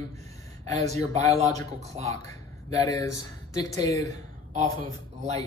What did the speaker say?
As your biological clock that is dictated off of light.